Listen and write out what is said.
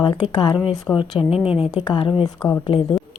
కావాలంటే కారం వేసుకోవచ్చండి, నేనైతే కారం వేసుకోవట్లేదు.